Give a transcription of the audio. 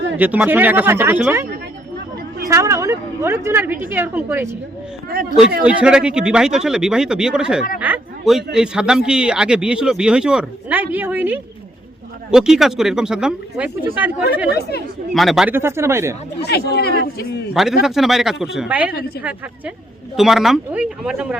যে তোমার সঙ্গে একটা সম্পর্ক ছিল? সাবরা অনেক অনেকজনের বিটিকে এরকম করেছে। ওই ছেলেটা কি বিবাহিত ছেলে? বিবাহিত, বিয়ে করেছে? হ্যাঁ। এই সাদ্দাম কি আগে বিয়ে ছিল, বিয়ে হয়েছে ওর? নাই, বিয়ে হয়নি। ও কি কাজ করে এরকম সাদ্দাম? ওই কিছু কাজ করছে না। মানে বাড়িতে থাকছে না বাইরে? বাড়িতে থাকছে না বাইরে কাজ করছে? বাইরে থাকছে। তোমার নাম? ওই আমার নাম।